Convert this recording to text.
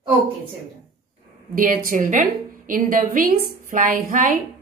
Okay, children. Dear children, in the wings fly high.